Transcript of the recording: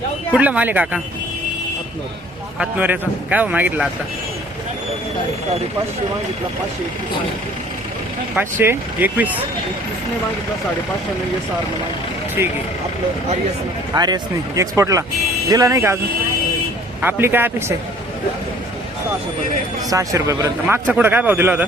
कुठला माल आहे काका? हातनोऱ्याचा. काय भाव मागितला आता? 550 मागितला, 521 मागितला. 521. 21 नाही मागितला, 550 नाही, SR मागितलं. ठीक आहे. आपलं RS. RS नाही, एक्सपोर्टला दिला नाही का अजून? आपली काय अपेक्षा आहे? 600 पर्यंत. 600 रुपयेपर्यंत. मागचा कुठं काय भाव दिला होता?